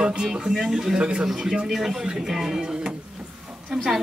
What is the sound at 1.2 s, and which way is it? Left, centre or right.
Speech, centre.